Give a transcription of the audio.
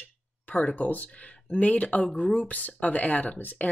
particles made of groups of atoms.